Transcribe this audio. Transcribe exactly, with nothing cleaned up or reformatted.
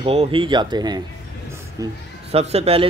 हो ही जाते हैं। सबसे पहले।